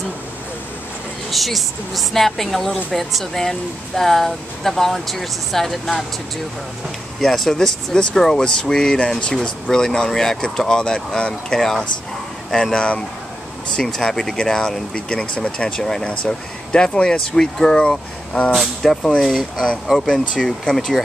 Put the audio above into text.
She was snapping a little bit, so then the volunteers decided not to do her. Yeah, so this girl was sweet, and she was really non-reactive to all that chaos, and seems happy to get out and be getting some attention right now. So definitely a sweet girl, definitely open to coming to your